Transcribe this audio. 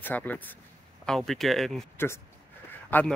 Tablets. I'll be getting just, I don't know.